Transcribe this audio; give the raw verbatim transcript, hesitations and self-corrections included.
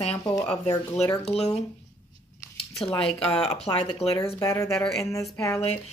Sample of their glitter glue to like uh, apply the glitters better that are in this palette.